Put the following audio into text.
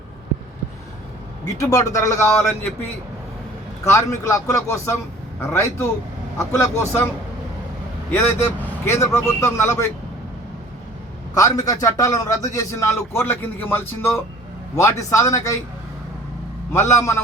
గిట్టుబాటు ధరలు కావాలని చెప్పి కార్మికుల హక్కుల కోసం, రైతు హక్కుల కోసం ఏదైతే కేంద్ర ప్రభుత్వం 40 కార్మిక చట్టాలను రద్దు చేసి 4 కోట్ల కిందికి మలిచిందో వాటి సాధనకై మళ్ళా మనం.